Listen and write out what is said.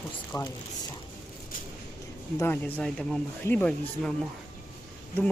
Пускаються. Далі зайдемо, ми хліба візьмемо.